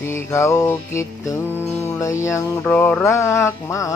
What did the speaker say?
ที่เขาคิดถึงและยังรอรักมา